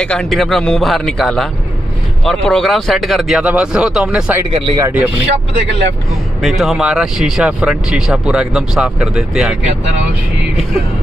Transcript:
एक आंटी ने अपना मुंह बाहर निकाला और प्रोग्राम सेट कर दिया था बस, वो तो हमने साइड कर ली गाड़ी अपनी, शप दे के लेफ्ट को, नहीं तो हमारा शीशा, फ्रंट शीशा पूरा एकदम साफ कर देते हैं आंटी। कहता रहा शीशा।